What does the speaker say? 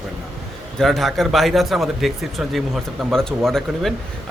না। যারা ঢাকার বাইরে আছে, আমাদের ডেসক্রিপশনে যে হোয়াটসঅ্যাপ নাম্বার আছে, অর্ডার করে নেবেন।